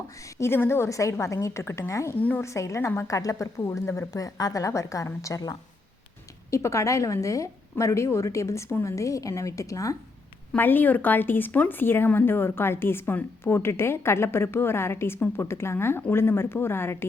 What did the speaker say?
இது வந்து ஒரு சைடு வதங்கிட்டு இருக்கட்டுங்க. இன்னொரு சைடில் நம்ம கடலைப்பருப்பு, உளுந்த பருப்பு அதெல்லாம் வறுக்க ஆரம்பிச்சிடலாம். இப்போ கடாயில் வந்து மறுபடியும் 1 டேபிள் ஸ்பூன் வந்து எண்ணெய் விட்டுக்கலாம். மல்லி ஒரு 1/4 டீஸ்பூன், சீரகம் வந்து ஒரு 1/4 டீஸ்பூன் போட்டுட்டு கடலைப்பருப்பு ஒரு அரை டீஸ்பூன் போட்டுக்கலாங்க. உளுந்த பருப்பு ஒரு அரை.